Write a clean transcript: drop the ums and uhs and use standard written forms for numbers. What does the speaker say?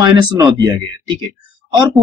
-9 दिया गया है, ठीक है। और।